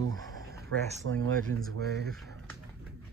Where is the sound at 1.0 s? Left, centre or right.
Right.